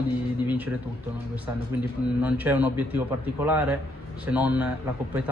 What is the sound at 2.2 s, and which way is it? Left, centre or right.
Speech, centre.